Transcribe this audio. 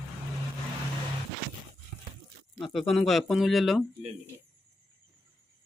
മക്കൾക്കൊന്നും കുഴപ്പമൊന്നുമില്ലല്ലോ? ഇല്ല.